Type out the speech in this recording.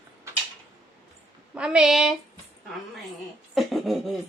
Mummy.